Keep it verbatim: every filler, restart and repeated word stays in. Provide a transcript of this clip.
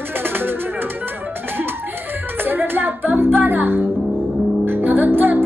Cierra la pámpara, nada te.